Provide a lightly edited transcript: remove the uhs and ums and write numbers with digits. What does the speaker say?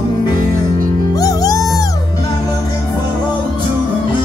Not looking forward to the